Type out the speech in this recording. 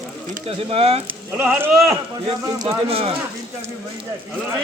85માં. Hello હારું. 1 85માં.